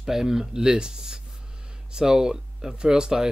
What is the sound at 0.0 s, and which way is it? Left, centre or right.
Speech, centre.